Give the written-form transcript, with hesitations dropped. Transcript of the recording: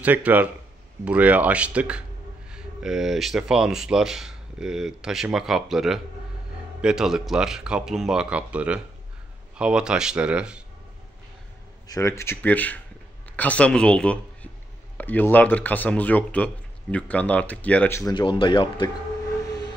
Tekrar buraya açtık. İşte fanuslar, taşıma kapları, betalıklar, kaplumbağa kapları, hava taşları. Şöyle küçük bir kasamız oldu. Yıllardır kasamız yoktu. Dükkanda artık yer açılınca onu da yaptık.